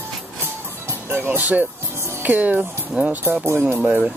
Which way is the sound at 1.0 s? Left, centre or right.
Right.